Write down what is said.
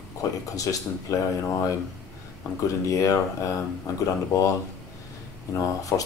Quite a consistent player, you know. I'm good in the air, I'm good on the ball. You know, first.